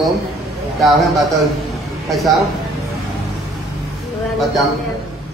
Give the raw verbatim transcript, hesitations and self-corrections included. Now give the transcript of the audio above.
Bốn. Cao ha, ba tư, hai sáu, ba trăm.